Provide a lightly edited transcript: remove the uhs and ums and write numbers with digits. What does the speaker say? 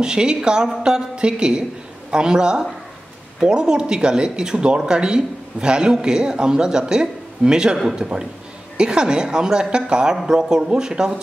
সেই কার্ভটার থেকে আমরা পরবর্তীকালে কিছু দরকারি ভ্যালুকে আমরা যাতে মেজার করতে পারি। এখানে আমরা একটা কার্ভ ড্র করব, সেটা হচ্ছে।